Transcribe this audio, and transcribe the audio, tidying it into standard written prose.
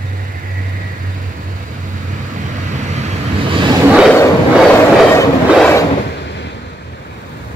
(no speech)